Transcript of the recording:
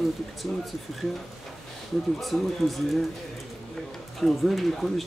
לא תקצרו את ספיחיה, לא תבצרו את נזיריה, כי יובל לקודש.